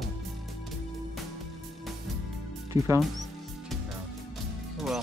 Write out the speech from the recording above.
2 pounds? 2 pounds. Oh well.